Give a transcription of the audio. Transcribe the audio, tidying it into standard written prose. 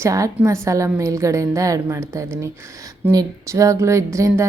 Chat masala ಮೇಲ್ಗಡೆಯಿಂದ add ಮಾಡ್ತಾಯಿದ್ದೀನಿ. ನಿಜವಾಗ್ಲೂ ಇದರಿಂದ.